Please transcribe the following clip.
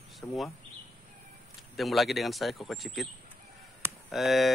Semua, ketemu lagi dengan saya Koko Cipit.